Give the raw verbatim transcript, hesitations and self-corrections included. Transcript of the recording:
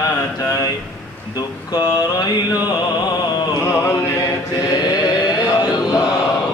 ঠাই, দুঃখ রইল মনেতে। আল্লাহ।